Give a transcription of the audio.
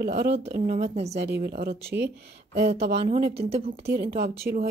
بالأرض انه ما تنزلي بالأرض شي. طبعا هون بتنتبهوا كتير انتوا عم بتشيلوا.